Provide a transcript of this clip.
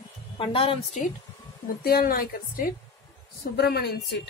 Pandaram street, Muthial Naicker street, Subramanian street.